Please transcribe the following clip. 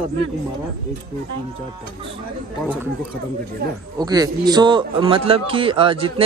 आदमी को मारा, 1 2 3 4 5, 5 आदमी को खत्म कर दिया ना। ओके, सो मतलब कि जितने।